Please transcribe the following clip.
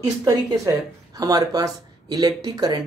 इस तरीके से हमारे पास इलेक्ट्रिक करंट।